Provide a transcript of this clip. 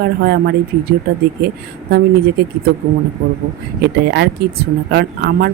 হয় আমার এই ভিডিওটা দেখে, তো আমি নিজেকে কৃতজ্ঞ মনে করব, এটাই, আর কিচ্ছু না। কারণ আমার